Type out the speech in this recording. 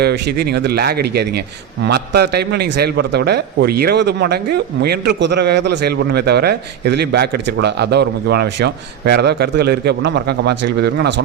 விஷயத்தையும் நீங்கள் வந்து லேக் அடிக்காதீங்க. மற்ற டைமில் நீங்கள் செயல்படுறத விட ஒரு 20 மடங்கு முயன்று குதிரை வேகத்தில் செயல்படணுமே தவிர எதுலேயும் பேக் அடிச்சிடக்கூடாது. அதுதான் ஒரு முக்கியமான விஷயம். வேறு ஏதாவது கருத்துக்கள் இருக்குது அப்படின்னா மறக்காம கமெண்ட் செக்ஷனில் பதிவிடுங்க. நான் சொன்ன.